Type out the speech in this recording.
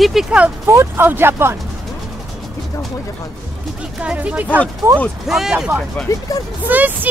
Typical food of Japan. Typical food Japan. Typical food of Japan. 寿司。